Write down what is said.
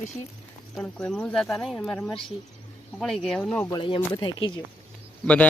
પછી પણ કોઈ મૂંઝાતા નહીં, મારા મરસી બળી ગયા, ન બળે એમ બધા કીજો. બધા.